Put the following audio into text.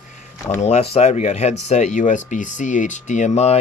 On the left side, we got headset, USB-C, HDMI,